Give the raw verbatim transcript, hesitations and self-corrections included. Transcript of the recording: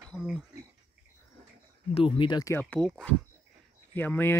Vamos dormir daqui a pouco. E amanhã.